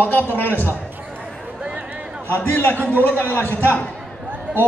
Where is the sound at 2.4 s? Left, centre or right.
Left.